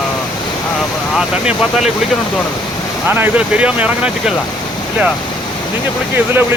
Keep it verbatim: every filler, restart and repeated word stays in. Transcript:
ஆ, தண்ணியை பார்த்தாலே குளிக்கணும்னு தோணுது. ஆனால் இதில் தெரியாமல் இறங்குனா சிக்கல் தான் இல்லையா? நீங்கள் குளிக்க இதில் குளி.